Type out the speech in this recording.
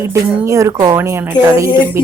ഇടുങ്ങിയ ഒരു കോണിയാണ് കേട്ടോ അത്. ഇരുമ്പിന്റെ.